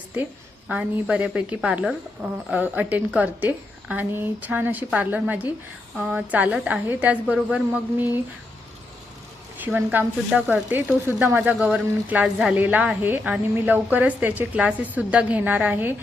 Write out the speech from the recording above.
असते आणि बऱ्यापैकी पार्लर अटेंड करते आणि छान अशी पार्लर माझी चालत आहे. त्याचबरोबर मग मी शिवणकामसुद्धा करते. तोसुद्धा माझा गव्हर्नमेंट क्लास झालेला आहे आणि मी लवकरच त्याचे क्लासेससुद्धा घेणार आहे.